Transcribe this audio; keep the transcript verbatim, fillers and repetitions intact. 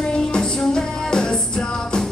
Dream, she'll never stop.